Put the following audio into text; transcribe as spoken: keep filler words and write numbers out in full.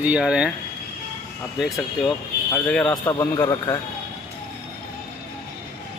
जी आ रहे हैं, आप देख सकते हो, हर जगह रास्ता बंद कर रखा है।